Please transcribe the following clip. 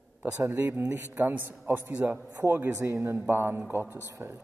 Dass sein Leben nicht ganz aus dieser vorgesehenen Bahn Gottes fällt.